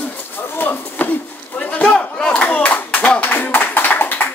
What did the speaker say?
Раз, два.